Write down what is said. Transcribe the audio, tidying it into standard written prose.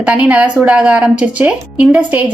தண்ணி நல்லா சூடாக ஆரம்பிச்சிருச்சு. இந்த ஸ்டேஜ்.